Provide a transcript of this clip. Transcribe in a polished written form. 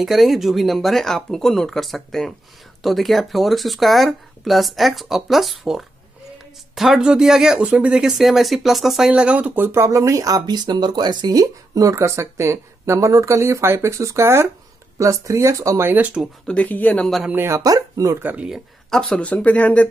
करेंगे, जो भी नंबर है आप उनको नोट कर सकते हैं। तो देखिए आप 4x square plus x और प्लस 4। थर्ड जो दिया गया उसमें भी देखिए सेम ऐसी प्लस का साइन लगा हो तो कोई प्रॉब्लम नहीं, आप भी इस नंबर को ऐसे ही नोट कर सकते हैं। नंबर नोट कर लीजिए 5x square plus 3x और माइनस 2। तो देखिए ये नंबर हमने यहाँ पर नोट कर लिए। अब सोल्यूशन पे ध्यान देते।